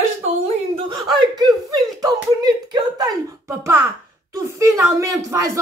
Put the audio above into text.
És tão lindo! Ai, que filho tão bonito que eu tenho! Papá, tu finalmente vais